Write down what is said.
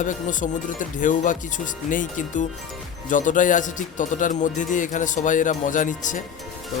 কোনো সমুদ্রতে ঢেউ বা কিছু নেই, কিন্তু যতটাই আছে ঠিক ততটার মধ্যে দিয়ে এখানে সবাই এরা মজা নিচ্ছে। তো।